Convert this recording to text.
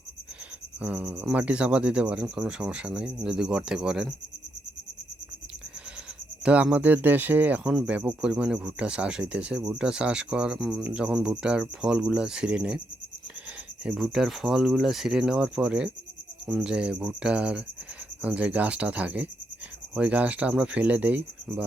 মাটি চাপা দিতে পারেন, কোনো সমস্যা নেই যদি গর্তে করেন। তো আমাদের দেশে এখন ব্যাপক পরিমাণে ভুট্টা চাষ হইতেছে। ভুট্টা চাষ করার যখন ভুট্টার ফলগুলা ছিঁড়ে নেয়, এই ভুট্টার ফলগুলা ছিঁড়ে নেওয়ার পরে যে ভুট্টার যে গাছটা থাকে, ওই গাছটা আমরা ফেলে দেই বা।